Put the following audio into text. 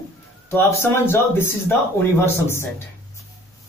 तो आप समझ जाओ this is the universal set.